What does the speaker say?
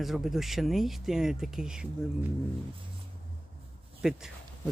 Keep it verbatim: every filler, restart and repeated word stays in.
Зробить дощаний е, такий м, під.